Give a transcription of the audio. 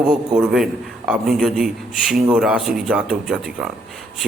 উপভোগ করবেন আপনি যদি সিংহ রাশির জাতক জাতিকা হন।